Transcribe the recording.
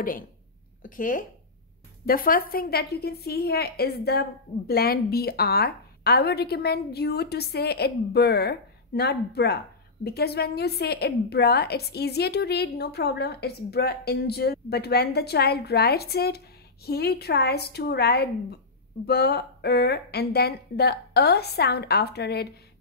Okay. The first thing that you can see here is the blend BR. I would recommend you to say it burr, not bra, because when you say it bra, it's easier to read, no problem, it's brinjal. But when the child writes it, he tries to write b, r, and then the a sound after it.